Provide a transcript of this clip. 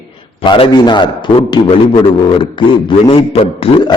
பரவினார் போற்றி வழிபடுபவர்க்கு வினைப்பற்று.